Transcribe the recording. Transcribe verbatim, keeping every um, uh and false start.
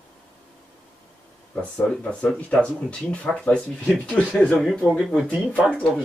Was soll, was soll ich da suchen? Teen Fact? Weißt du, wie viele Videos es auf YouTube gibt, wo Teen Fact drauf